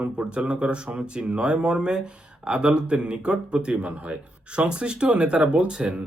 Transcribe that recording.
পরিচালনা করা সমীচীন নয় মর্মে আদালতের নিকট প্রতীয়মান হয়। সংশ্লিষ্ট নেতারা বলছেন,